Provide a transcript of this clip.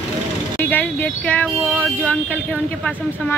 Guys get का वो जो अंकल थे उनके पास हम सामान।